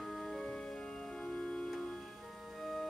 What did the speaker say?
(no speech)